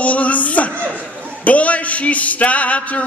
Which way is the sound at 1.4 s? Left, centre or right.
Left.